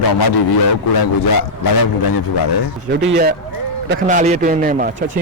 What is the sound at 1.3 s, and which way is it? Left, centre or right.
Speech, left.